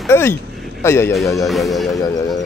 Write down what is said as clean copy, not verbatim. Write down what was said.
Hey! Ay, ay, ay, ay, ay, ay, ay, ay, ay, ay.